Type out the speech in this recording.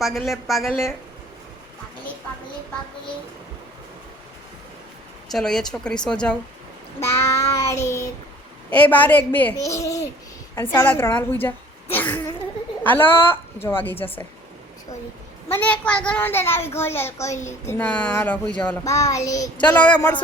પાગલે પાગલે. પાગલી પાગલી પાગલી. ચલો, એ છોકરી સો જાઓ. 12 1. એ 12 1 2. 2. અને 3:30. હાલ, હુઈ જા. હાલો, જો વાગી જશે. સોરી, મને એકવાર ગણવા દે ને, આવી ઘડિયાળ કરી લીધી. ના, હાલો, હુઈ જાઓ, હાલો. 12 1. ચલો, હવે મળશું.